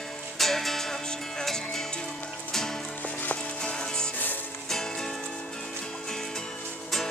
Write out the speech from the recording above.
Every time she asks me, do I look okay, I say.